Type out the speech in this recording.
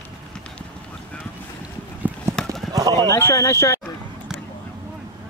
Oh, nice try, nice try.